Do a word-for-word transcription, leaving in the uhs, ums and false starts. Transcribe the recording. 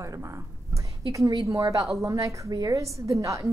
Tomorrow. You can read more about alumni careers, the